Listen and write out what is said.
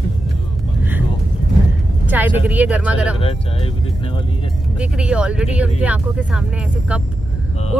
चाय दिख रही है गर्मा गर्म, चाय भी दिखने वाली है, दिख रही है ऑलरेडी उनकी आंखों के सामने ऐसे कप।